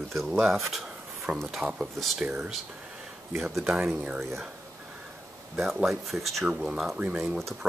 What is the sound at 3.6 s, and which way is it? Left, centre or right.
Speech, centre.